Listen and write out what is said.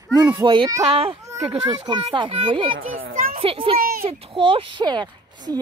Nous ne voyons pas quelque chose comme ça, vous voyez. C'est trop cher.